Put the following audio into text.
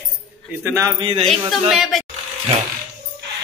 इतना भी नहीं, एक तो मतलब मैं। क्या?